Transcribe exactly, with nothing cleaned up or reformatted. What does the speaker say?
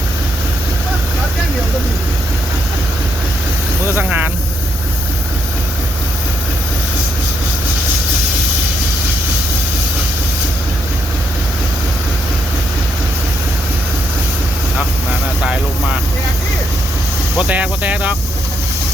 ตัดอย่างเดียวต้องมี มือสังหาร เอามานะสายลงมา แตกที่ บ่แตกบ่แตกดอก